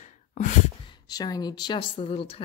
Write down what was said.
Showing you just the little